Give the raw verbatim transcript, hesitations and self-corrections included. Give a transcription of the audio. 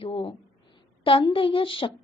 ತಂದೆಯ ಶಕ್ತಿ.